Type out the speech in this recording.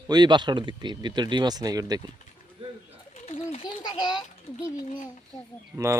ওই বাসাটা দেখবি, ভিতরে ডিম আছে নাকি ওটা দেখবি। ডিম থাকে দিবি না। না।